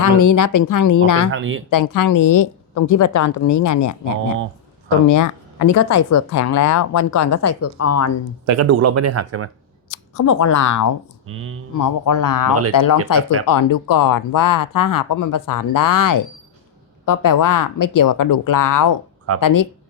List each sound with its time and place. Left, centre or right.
0.0 s speech: left
1.3 s speech: right
1.7 s speech: left
5.0 s speech: left
8.4 s speech: right
9.9 s speech: left
11.3 s speech: right
11.7 s speech: left